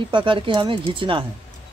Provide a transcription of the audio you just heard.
पकड़ के हमें खींचना है।